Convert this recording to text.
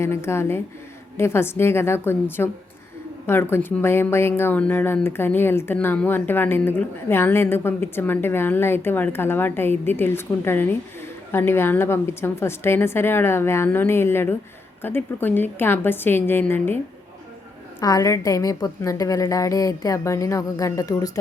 వెనకాలే. అంటే first day కదా, కొంచెం వాడు కొంచెం భయం భయంగా ఉన్నాడు, అందుకని వెళ్తున్నాము. అంటే వాడిని ఎందుకు వ్యాన్లో ఎందుకు పంపించామంటే వ్యాన్లో అయితే వాడికి అలవాటు అయ్యిద్ది, తెలుసుకుంటాడని వాడిని వ్యాన్లో పంపించాము. ఫస్ట్ అయినా సరే వాడు వ్యాన్లోనే వెళ్ళాడు. కాకపోతే ఇప్పుడు కొంచెం క్యాంపస్ చేంజ్ అయిందండి. ఆల్రెడీ టైం అయిపోతుందంటే వీళ్ళ డాడీ అయితే ఆ బండిని ఒక గంట తుడుస్తాడు.